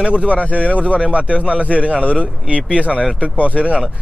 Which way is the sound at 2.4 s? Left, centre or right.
Right.